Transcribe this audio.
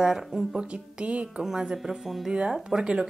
Dar un poquitico más de profundidad, porque lo que